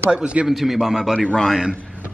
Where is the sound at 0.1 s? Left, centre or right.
Right.